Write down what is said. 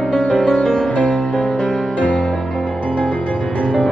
(no speech)